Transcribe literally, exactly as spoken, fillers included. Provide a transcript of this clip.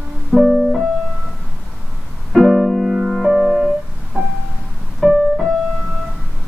(no speech)